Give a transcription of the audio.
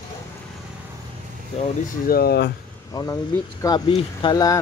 So this is Ao Nang Beach, Krabi, Thailand.